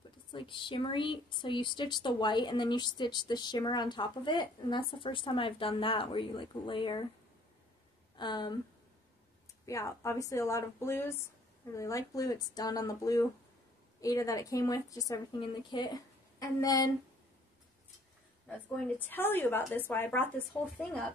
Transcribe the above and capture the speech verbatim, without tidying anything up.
But it's like shimmery, so you stitch the white and then you stitch the shimmer on top of it, and that's the first time I've done that, where you like layer. Um, yeah, obviously a lot of blues. I really like blue. It's done on the blue Aida that it came with, just everything in the kit. And then I was going to tell you about this, why I brought this whole thing up.